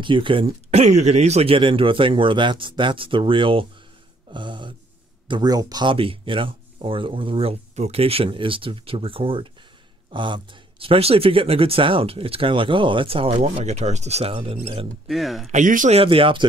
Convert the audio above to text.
You can easily get into a thing where that's the real hobby, you know, or the real vocation is to record. Especially if you're getting a good sound. It's kind of like, oh, that's how I want my guitars to sound. And yeah, I usually have the opposite.